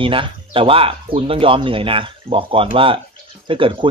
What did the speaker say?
นะ แต่ว่าคุณต้องยอมเหนื่อยนะ บอกก่อนว่าถ้าเกิดคุณ